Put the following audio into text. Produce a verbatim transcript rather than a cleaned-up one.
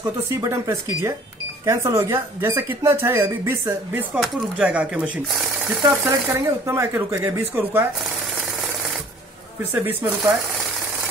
को तो सी button press कीजिए, कैंसिल हो गया। जैसे कितना चाहिए अभी बीस बीस को आपको रुक जाएगा आके मशीन, जितना आप सेलेक्ट करेंगे उतना में आके रुकेगा। बीस को रुका है, फिर से बीस में रुका है।